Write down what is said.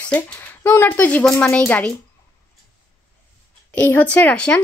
তো ওনার তো জীবন মানেই গাড়ি। এই হচ্ছে রাশিয়ান।